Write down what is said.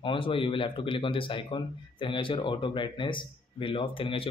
on, so you will have to click on this icon. Then guys, your auto brightness will off. Then guys, your